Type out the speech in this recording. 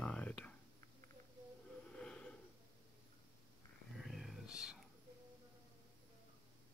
Side. There he is.